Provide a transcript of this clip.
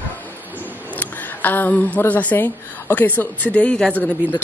What was I saying? Okay, so today you guys are going to be in the